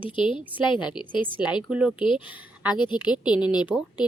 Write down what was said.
দিকে সেলাই থাকে, সেই সেলাইগুলোকে আগে থেকে টেনে নেব।